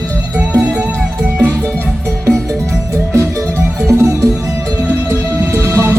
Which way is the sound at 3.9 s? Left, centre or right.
Right.